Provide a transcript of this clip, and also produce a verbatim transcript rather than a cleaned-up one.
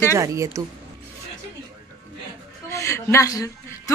जा रही है तू ना।